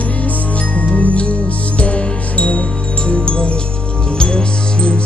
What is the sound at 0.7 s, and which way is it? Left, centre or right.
Music, left.